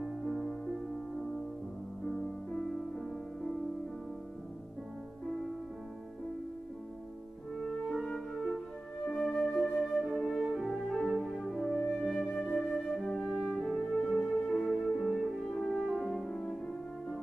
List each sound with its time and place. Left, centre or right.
1.1 s music: centre
2.6 s music: centre
7.6 s music: centre
9.1 s flute: centre
11.1 s music: centre
12.3 s flute: left
13.2 s french horn: centre